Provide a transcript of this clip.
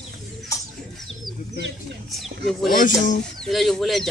Yovó lɛ́ɛ ja. Bonjour. Yovó lɛ́ɛ ja.